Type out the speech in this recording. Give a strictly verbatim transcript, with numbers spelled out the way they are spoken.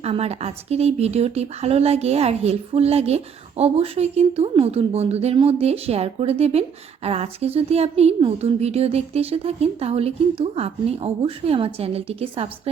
আমার আজকের এই ভিডিওটি ভালো লাগে আর হেল্পফুল লাগে, অবশ্যই কিন্তু নতুন বন্ধুদের মধ্যে শেয়ার করে দেবেন। আর আজকে যদি আপনি নতুন ভিডিও দেখতে এসে থাকেন, তাহলে কিন্তু আপনি অবশ্যই আমার চ্যানেলটিকে সাবস্ক্রাইব।